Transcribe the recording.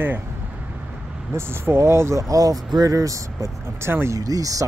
This is for all the off-gridders, but I'm telling you, these